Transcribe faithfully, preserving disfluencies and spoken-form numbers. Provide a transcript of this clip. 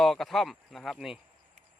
กระท่อมนะครับนี่